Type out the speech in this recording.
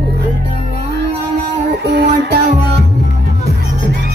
అంటావా మావా, ఊ అంటావా.